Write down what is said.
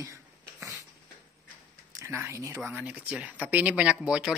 Nah, ini ruangannya kecil. Tapi ini banyak bocor.